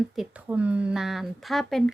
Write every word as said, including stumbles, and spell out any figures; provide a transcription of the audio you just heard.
ติดทนนาน ถ้าเป็น